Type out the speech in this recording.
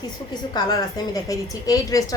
কিছু কিছু কালার আছে, আমি দেখাই দিচ্ছি। এই ড্রেসটা।